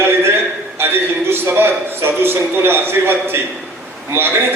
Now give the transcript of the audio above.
લીધે આજે હિન્દુ સમાજ સાધુ સંતોના આશીર્વાદથી માગણી.